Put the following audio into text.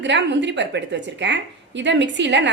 Gram முந்திரி பருப்பு எடுத்து வச்சுருக்கேன். இதை மிக்சியில்.